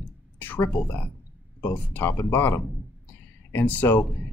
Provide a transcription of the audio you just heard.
Triple that, both top and bottom. And so